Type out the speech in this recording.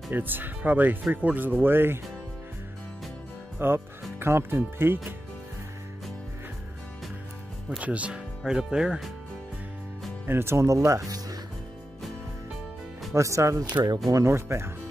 It's probably 3/4 of the way up Compton Peak, which is right up there, and it's on the left side of the trail going northbound.